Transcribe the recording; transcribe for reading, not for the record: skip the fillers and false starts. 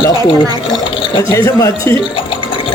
รอปู ต้องใช้สมาธิ